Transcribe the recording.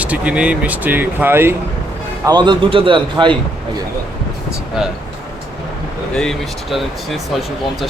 মিষ্টি কিনি, মিষ্টি খাই। আমাদের দুটো দেন, খাই আগে। হ্যাঁ, এই মিষ্টিটা নিচ্ছি 650।